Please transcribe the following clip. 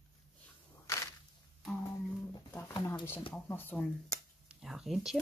Davon habe ich dann auch noch so ein, ja, Rentier.